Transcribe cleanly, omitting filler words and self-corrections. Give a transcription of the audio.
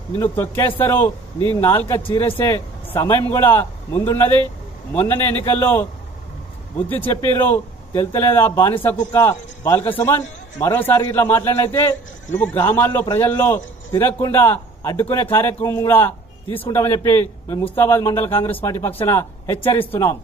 నిన్ను తొక్కేస్తారు, నీ నాలుక చీరేసే సమయం కూడా ముందున్నది. మొన్ననే ఎన్నికల్లో బుద్ధి చెప్పిర్రు, తెలుతలేదా బానిస కుక్క బాల్క సుమన్? మరోసారి ఇట్లా మాట్లాడినైతే నువ్వు గ్రామాల్లో ప్రజల్లో తిరగకుండా అడ్డుకునే కార్యక్రమం కూడా తీసుకుంటామని చెప్పి మేము ముస్తాబాద్ మండల కాంగ్రెస్ పార్టీ పక్షాన హెచ్చరిస్తున్నాం.